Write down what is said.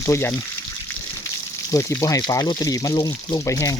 ตัวยัน เพื่อที่บ่ให้ฝาโรตารี่มันลงไปแฮง